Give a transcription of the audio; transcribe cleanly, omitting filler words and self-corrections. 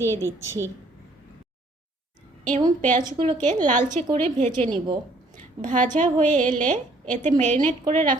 দিয়ে দিচ্ছি এবং পেঁয়াজগুলোকে লালচে করে ভেজে নিব। ভাজা হয়ে এলে এতে ম্যারিনেট করে রাখা।